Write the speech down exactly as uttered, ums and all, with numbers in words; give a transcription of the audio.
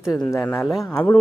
இருந்ததுனால அவளோட.